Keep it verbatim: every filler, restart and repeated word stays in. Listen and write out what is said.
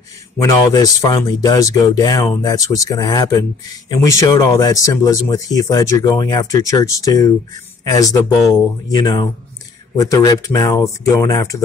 When all this finally does go down, that's what's gonna happen. And we showed all that symbolism with Heath Ledger going after Church two as the bull, you know, with the ripped mouth, going after the